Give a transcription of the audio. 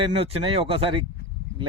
ఎన్ని వచ్చినాయి ఒకసారి.